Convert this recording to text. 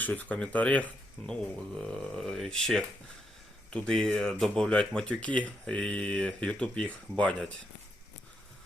В коментарях, ну, ще туди додають матюки, і YouTube їх банять.